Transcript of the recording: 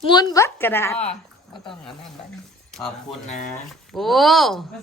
ม้วนเบัดกระดาษ บ่ต้องอันนั้นบัดนี้ ขอบคุณนะ โอ้